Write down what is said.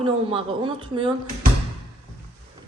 Abunə olmağı unutmayın.